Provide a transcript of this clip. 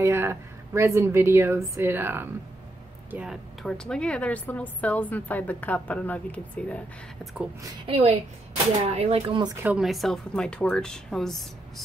Resin videos, it, yeah, torch. Look, yeah, there's little cells inside the cup. I don't know if you can see that. That's cool. Anyway, yeah, I like almost killed myself with my torch. I was